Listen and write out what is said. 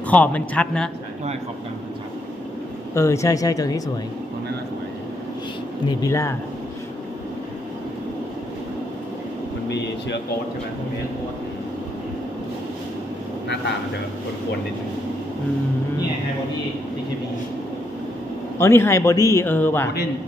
ขอบมันชัดนะ ใช่ขอบดำมันชัด เออ ใช่ใช่ตัวนี้สวย ตรงนั้นน่ะสวย เนบิล่า มันมีเชื้อ ghost ใช่ไหมพวกนี้หน้าตามันจะกวนๆนิดนึง อืม นี่ไง high body CKB อ๋อ นี่ high body เออว่ะ Golden.